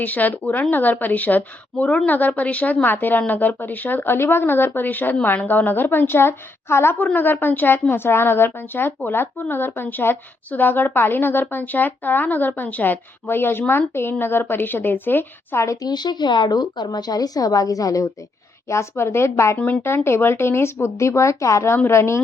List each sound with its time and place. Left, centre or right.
0.0 s a woman's voice: left
7.0 s a woman's voice: left
15.5 s a woman's voice: left
17.1 s a woman's voice: left
18.7 s speech: left
19.5 s a woman's voice: left
19.8 s speech: left